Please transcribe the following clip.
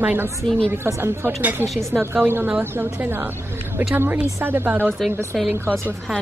Might not see me because unfortunately she's not going on our flotilla, which I'm really sad about. I was doing the sailing course with her.